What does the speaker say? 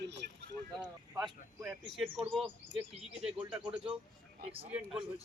First appreciate করবো যে টিজিকে যে গোলটা করেছো, এক্সিলেন্ট গোল হয়েছে।